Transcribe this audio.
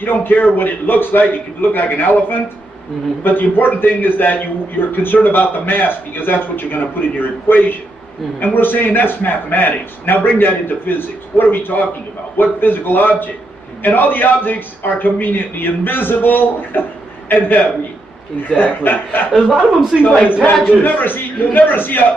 You don't care what it looks like. It could look like an elephant. But the important thing is that you're concerned about the mass because that's what you're going to put in your equation. And we're saying that's mathematics. Now bring that into physics. What are we talking about? What physical object? And all the objects are conveniently invisible and heavy. Exactly. A lot of them seem like patches. You'll never see.